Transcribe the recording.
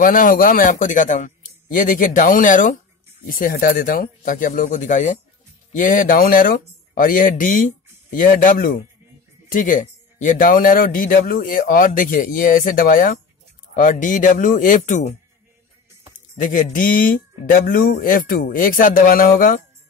दबाना होगा, मैं आपको दिखाता हूँ। ये देखिए डाउन एरो, इसे हटा देता हूँ ताकि आप लोगों को दिखाई दे। ये है डाउन एरो और ये है डी, ये है डब्ल्यू, ठीक है। ये down arrow DW A, और देखिए ये ऐसे दबाया और DW F2, देखिए DW F2 एक साथ दबाना होगा।